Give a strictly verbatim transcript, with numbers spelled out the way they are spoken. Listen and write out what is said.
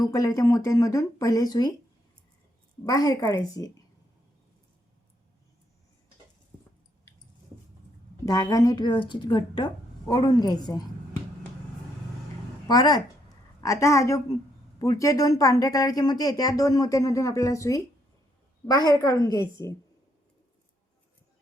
Blue कलरच्या मोत्यांमधून पहिले सुई बाहेर काढायची. धागा नीट व्यवस्थित घट्ट ओढून घ्यायचा आहे. परत आता हा जो पुढचे दोन पांढऱ्या कलरचे मोती आहे त्या दोन मोत्यांमधून आपल्याला सुई बाहेर काढून घ्यायची आहे.